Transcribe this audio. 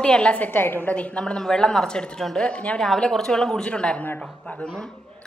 എല്ലാം സെറ്റായിട്ടുണ്ട്. അതെ, നമ്മൾ വെള്ളം നിറച്ചെടുത്തിട്ടുണ്ട്. ഞാൻ രാവിലെ കുറച്ച് വെള്ളം കുടിച്ചിട്ടുണ്ടായിരുന്നു കേട്ടോ. അപ്പോൾ അതൊന്നും